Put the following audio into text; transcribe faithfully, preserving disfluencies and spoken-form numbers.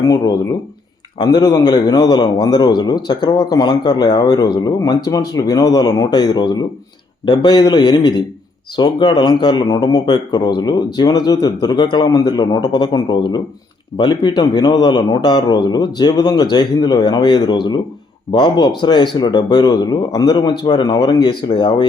మూడు రోజులు, అందరూ దొంగల వినోదాలు వంద రోజులు, చక్రవాకం అలంకారులు యాభై రోజులు, మంచి మనుషులు వినోదాలు నూట ఐదు రోజులు, డెబ్బై ఐదులో ఎనిమిది, సోగ్గాడు అలంకారులు నూట ముప్పై ఒక్క రోజులు, జీవనజ్యోతి దుర్గ కళామందిర్లో నూట పదకొండు రోజులు, బలిపీఠం వినోదాలు నూట ఆరు రోజులు, జేబుదొంగ జైహింద్లో ఎనభై ఐదు రోజులు, బాబు అప్సరా ఏసీలో డెబ్బై రోజులు, అందరూ మంచివారి నవరంగి ఏసీలో యాభై.